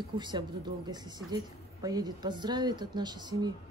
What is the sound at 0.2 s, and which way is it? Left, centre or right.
A woman's voice, centre.